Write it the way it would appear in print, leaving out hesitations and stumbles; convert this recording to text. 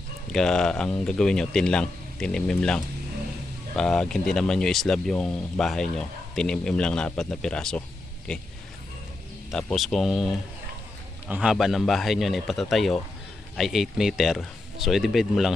Ang gagawin nyo, 10 lang, 10 mm lang. Pag hindi naman nyo slab yung bahay nyo, 10 mm lang na apat na piraso. Okay. Tapos kung ang haba ng bahay nyo na ipatatayo ay 8 meter, so i-divide mo lang.